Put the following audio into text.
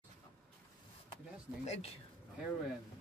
It has name. Thank you. Hair and.